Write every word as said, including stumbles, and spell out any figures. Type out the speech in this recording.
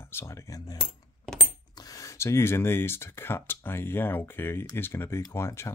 That side again there. So using these to cut a Yale key is going to be quite challenging.